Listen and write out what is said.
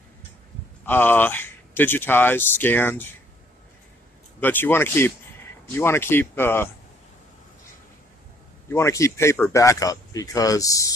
Digitized, scanned, but you want to keep paper backup because